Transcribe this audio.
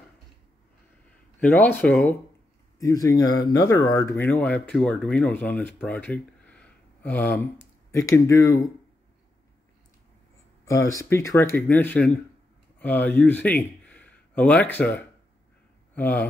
It also, using another Arduino, I have two Arduinos on this project, it can do speech recognition using Alexa.